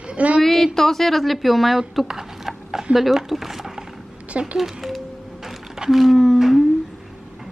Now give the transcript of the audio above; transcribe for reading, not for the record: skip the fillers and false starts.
И то се е разлепил май от тук. Дали от тук? Чакай.